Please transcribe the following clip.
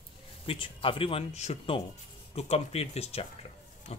which everyone should know to complete this chapter.